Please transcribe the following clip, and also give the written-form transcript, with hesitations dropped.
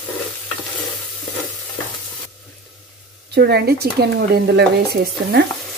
చూడండి, చికెన్ కూడా ఇందులో వేసేస్తున్నా.